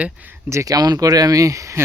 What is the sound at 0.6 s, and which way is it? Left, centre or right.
Speech, right.